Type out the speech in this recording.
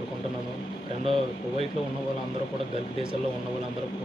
కోరుకుంటున్నాను. రెండో కువైట్లో ఉన్న వాళ్ళందరూ కూడా, గల్ఫ్ దేశాల్లో ఉన్న వాళ్ళందరూ.